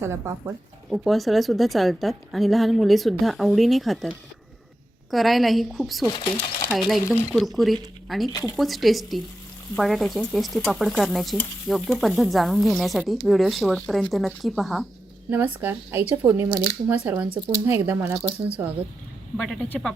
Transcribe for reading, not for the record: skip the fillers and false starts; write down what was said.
मसाला पापड उपवासाला सुद्धा चालतात आणि लहान मुलेसुद्धा आवडीने खातात. करायलाही खूप सोपे, खायला एकदम कुरकुरीत आणि खूपच टेस्टी. बटाट्याचे टेस्टी पापड करण्याची योग्य पद्धत जाणून घेण्यासाठी व्हिडिओ शेवटपर्यंत नक्की पहा. नमस्कार, आईच्या फोडणीमध्ये तुम्हा सर्वांचं पुन्हा एकदा मनापासून स्वागत. बटाट्याचे पापड.